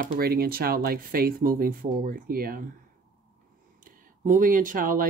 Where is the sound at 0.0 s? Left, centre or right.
Right.